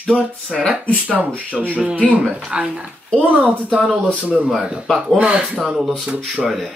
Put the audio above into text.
4 sayarak üstten vuruş çalışıyorduk, değil mi? Aynen. 16 tane olasılığın vardı. Bak 16 tane olasılık şöyle.